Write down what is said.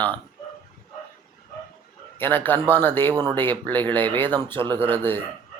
எனக்கு அன்பான தேவனுடைய பிள்ளைகளே, வேதம் சொல்லுகிறது,